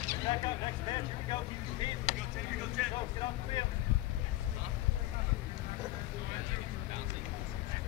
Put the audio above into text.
Back up, next pitch. Here we go. Keep your feet. Go, get off the field.